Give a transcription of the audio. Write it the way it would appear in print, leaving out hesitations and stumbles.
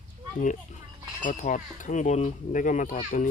เนี่ย พอถอดข้างบนแล้วก็มาถอดตัวนี้